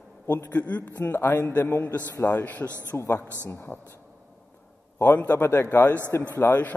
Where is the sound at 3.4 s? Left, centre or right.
Left.